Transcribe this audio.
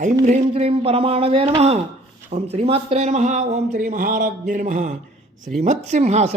ఐం హ్రీం శ్రీం పరమాణవే నమః. ఓం శ్రీమాత్రే నమః. ఓం శ్రీ మహారాజ్ఞే నమః. శ్రీమత్సింహాసన.